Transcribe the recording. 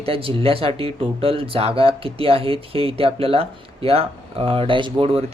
त्या जिल्ह्यासाठी टोटल जागा किती आहेत हे इथे आपल्याला या डॅशबोर्डवरती.